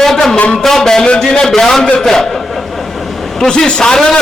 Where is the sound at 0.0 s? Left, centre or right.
Centre.